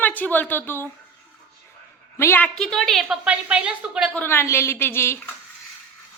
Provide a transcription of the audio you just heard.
मच्छी बोलतो तू? मग ही अख्खी थोडी आहे, पप्पानी पहिलेच तुकडे करून आणलेली त्याची.